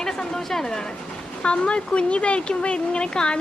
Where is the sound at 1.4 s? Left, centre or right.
Left.